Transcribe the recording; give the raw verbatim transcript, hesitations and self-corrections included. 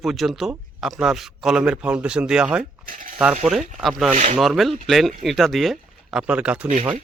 পর্যন্ত আপনার কলমের ফাউন্ডেশন দেওয়া হয়। তারপরে আপনার নর্মাল প্লেন ইটা দিয়ে আপনার গাঁথুনি হয়।